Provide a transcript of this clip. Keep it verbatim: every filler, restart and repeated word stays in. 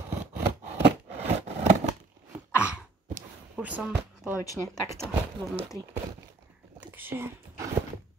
Ah, už som polovične takto vo vnútri. Takže.